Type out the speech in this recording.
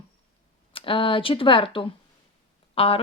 Четверту.